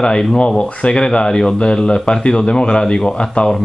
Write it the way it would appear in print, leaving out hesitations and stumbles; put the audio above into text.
Il nuovo segretario del Partito Democratico a Taormina.